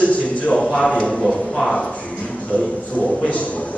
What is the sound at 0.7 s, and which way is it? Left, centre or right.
Speech, left.